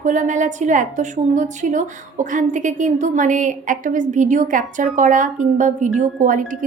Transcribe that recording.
খোলামেলা ছিল, এত সুন্দর ছিল। ওখান থেকে কিন্তু মানে একটা বেশ ভিডিও ক্যাপচার করা কিংবা ভিডিও কোয়ালিটি।